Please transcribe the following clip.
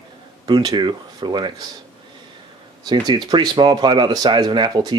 Ubuntu for Linux. So you can see it's pretty small, probably about the size of an Apple